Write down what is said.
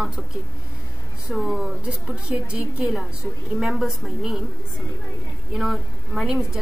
Okay, so just put here JK lah, so it remembers my name. So you know, my name is.